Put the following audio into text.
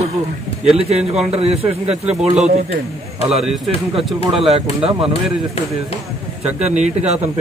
వెళ్ళి చేయించుకోవాలంటే రిజిస్ట్రేషన్ ఖర్చులే బోల్డ్ అవుతాయి. అలా రిజిస్ట్రేషన్ ఖర్చులు కూడా లేకుండా మనమే రిజిస్టర్ చేసి చక్కగా నీట్గా అతని.